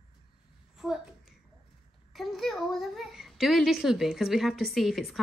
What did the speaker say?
Can I do all of it? Do a little bit, because we have to see if it's